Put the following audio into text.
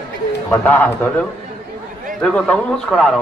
बता तो लो। देखो तुम मुस्कुरा रहो।